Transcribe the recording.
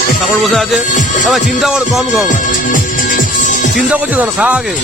সাগর বসে আছে। তবে চিন্তা কর, কম কম চিন্তা করছিস কেন? খা আগে।